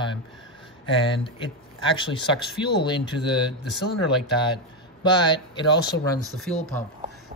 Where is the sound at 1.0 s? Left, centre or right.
Centre.